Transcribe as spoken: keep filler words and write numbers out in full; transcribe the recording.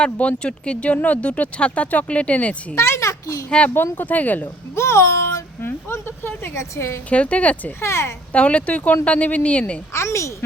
আর বোন চুটকির জন্য দুটো ছাতা চকলেট এনেছি। তাই নাকি? হ্যাঁ, বোন কোথায় গেল? বোন হুম? বোন তো খেলতে গেছে। খেলতে গেছে? হ্যাঁ। তাহলে তুই কোনটা নিবি নিয়ে নে। আমি।